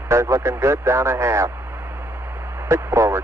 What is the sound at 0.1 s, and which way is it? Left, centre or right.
Speech, right.